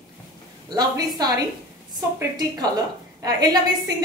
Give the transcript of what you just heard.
Lovely saree, so pretty colour. எல்லாமே single.